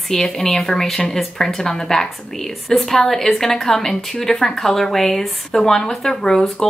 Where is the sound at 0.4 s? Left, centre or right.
Centre.